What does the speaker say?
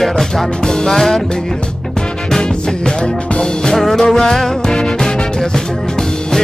That I got my mind made up. See, I ain't gonna turn around. There's